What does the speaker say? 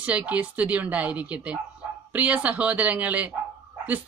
ഈശോയ്ക്ക് സ്തുതിയുണ്ടായിരിക്കട്ടെ. പ്രിയ സഹോദരങ്ങളെ, ക്രിസ്തു.